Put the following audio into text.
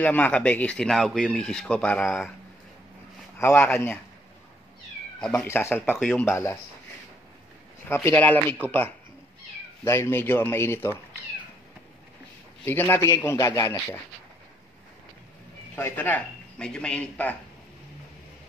Lang mga kabekis, tinawag ko yung misis ko para hawakan niya habang isasalpak ko yung balas. Saka pinalalamig ko pa dahil medyo mainit to. Tignan natin ngayon kung gagana siya. So ito na, medyo mainit pa.